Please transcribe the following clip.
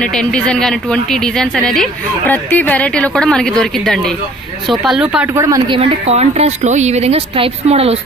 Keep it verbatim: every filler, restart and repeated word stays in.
Ten design కానీ twenty designs అనేది ప్రతి వెరైటీలో కూడా మనకి దొరికిద్దండి. సో పళ్ళు పాటు కూడా మనకి ఏమంటే కాంట్రాస్ట్ లో ఈ విధంగా స్ట్రైప్స్ మోడల్ వస్తుంది.